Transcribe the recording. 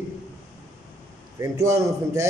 فهمتوها ولا ما فهمتهاش؟